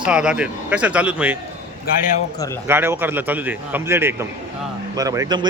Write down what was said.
सहा दात आहेत. कशाला चालूच मग हे? गाड्या वखरला. गाड्या वखरला चालू आहे. कंप्लीट आहे एकदम. हा. बरोबर, एकदम.